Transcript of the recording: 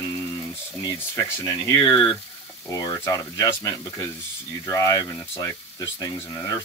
needs fixing in here, or it's out of adjustment because you drive and it's like this thing's in an